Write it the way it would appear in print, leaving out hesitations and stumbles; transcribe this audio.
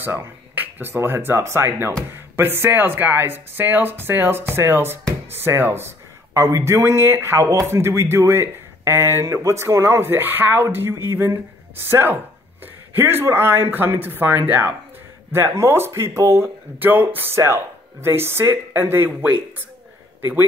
So just a little heads up, side note. But sales, guys, sales, sales, sales, sales. Are we doing it? How often do we do it? And what's going on with it? How do you even sell? Here's what I am coming to find out. That most people don't sell. They sit and they wait. They wait.